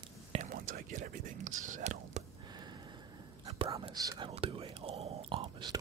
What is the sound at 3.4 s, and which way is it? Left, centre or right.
Speech, right.